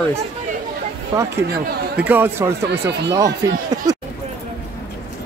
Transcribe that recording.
Fucking hell. The guard's trying to stop myself from laughing.